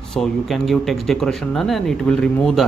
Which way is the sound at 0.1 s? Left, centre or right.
Centre.